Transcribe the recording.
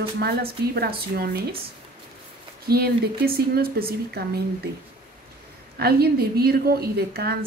Malas vibraciones. ¿Quién? ¿De qué signo específicamente? Alguien de Virgo y de Cáncer.